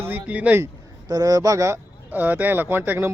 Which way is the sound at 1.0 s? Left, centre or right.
Right.